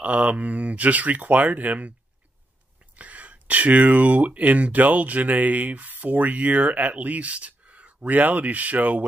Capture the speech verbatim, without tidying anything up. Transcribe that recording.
um, just required him to indulge in a four-year at least reality show.